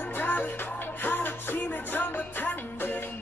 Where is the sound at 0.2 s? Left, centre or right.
Left.